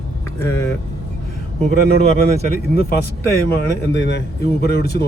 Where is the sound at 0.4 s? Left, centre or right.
Centre.